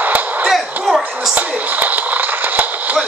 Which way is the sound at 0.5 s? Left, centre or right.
Centre.